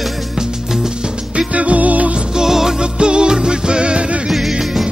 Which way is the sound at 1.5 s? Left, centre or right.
Right.